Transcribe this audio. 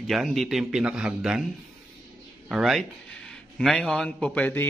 Diyan, dito yung pinakahagdan. Alright? Ngayon, po pwede.